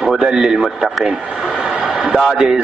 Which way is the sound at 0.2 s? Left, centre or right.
Centre.